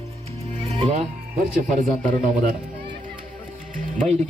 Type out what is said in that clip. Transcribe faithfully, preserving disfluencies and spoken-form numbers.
Va barcha farzandlari nomidan. Mayli.